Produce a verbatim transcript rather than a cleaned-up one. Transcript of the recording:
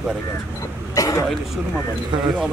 गरेका छौँ। मैले अहिले सुरुमा भने।